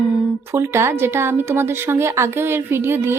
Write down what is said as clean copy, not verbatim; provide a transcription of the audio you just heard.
ফুলটা, যেটা আমি তোমাদের সঙ্গে আগেও এর ভিডিও দিয়ে।